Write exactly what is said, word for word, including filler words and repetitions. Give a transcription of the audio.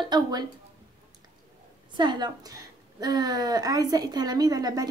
الأول سهلة. آه، أعزائي التلاميذ، على بالي.